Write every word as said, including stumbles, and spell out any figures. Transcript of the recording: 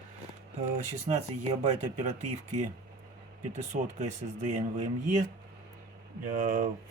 Е, шістнадцять гігабайт оперативки, п'ятсот S S D N V M E. Е,